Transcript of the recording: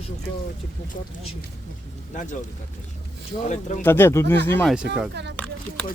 Типу карточки. Та де, тут не знімайся, кажуть.